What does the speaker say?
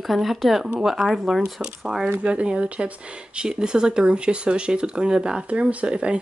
You kind of have to, what I've learned so far, I don't know if you guys have any other tips, this is like the room she associates with going to the bathroom, so if